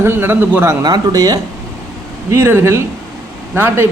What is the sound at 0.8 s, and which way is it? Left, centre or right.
Speech, right.